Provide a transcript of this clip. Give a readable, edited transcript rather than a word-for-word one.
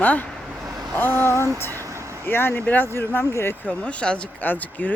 Und yani biraz yürümem gerekiyormuş. Azıcık azıcık yürü.